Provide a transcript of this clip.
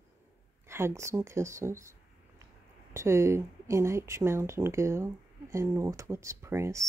Hugs and kisses to NH Mountain Girl and Northwoods Press.